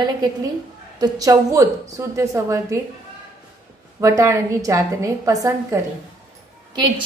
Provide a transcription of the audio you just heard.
કેટલી? તો 14 શુદ્ધ સંવર્ધિત વટાણાની જાતને પસંદ કરી કે.